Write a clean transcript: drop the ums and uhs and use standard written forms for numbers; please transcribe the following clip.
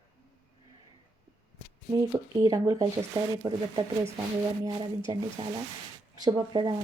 మీకు ఈ రంగులు కలిసి వస్తాయి. రేపు దత్తాత్రేయ స్వామి వారిని ఆరాధించండి, చాలా శుభప్రదం.